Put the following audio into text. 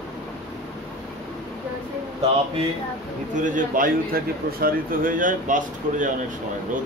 তাপে ভিতরে যে বায়ু থাকে প্রসারিত হয়ে যায়, বাস্ট করে যায় অনেক সময়। রোদ।